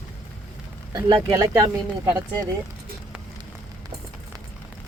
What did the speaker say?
நல்லா கிழக்கா மீன் கிடச்சது.